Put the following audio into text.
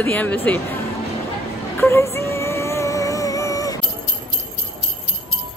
The embassy. Crazy!